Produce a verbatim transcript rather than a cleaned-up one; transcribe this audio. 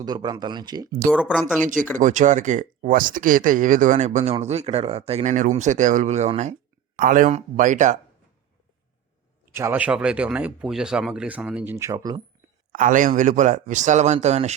దూర ప్రాంతాల నుంచి దూర ప్రాంతాల నుంచి ఇక్కడికి వచ్చేవారికి వసతికి అయితే ఏ విధమైన ఇబ్బంది ఉండదు. ఇక్కడ తగినన్ని రూమ్స్ అయితే అవైలబుల్గా ఉన్నాయి. ఆలయం బయట చాలా షాపులు అయితే ఉన్నాయి, పూజ సామాగ్రికి సంబంధించిన షాపులు. ఆలయం వెలుపల విశాలవంతమైన.